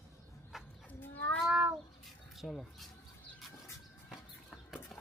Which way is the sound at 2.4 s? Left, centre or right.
Centre.